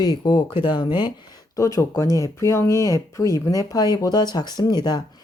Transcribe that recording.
이고 그 다음에 또 조건이 F0이 F2분의 파이보다 작습니다.